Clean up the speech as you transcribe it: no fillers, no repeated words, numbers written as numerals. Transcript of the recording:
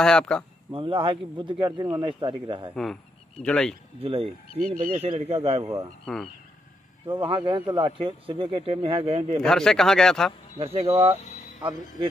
है आपका? मामला है कि बुध के दिन 19 तारीख रहा है, जुलाई 3 बजे से लड़का गायब हुआ। तो वहाँ गए तो लाठी सुबह के टाइम में यहाँ गए। घर से कहाँ गया था? घर से गवा अब।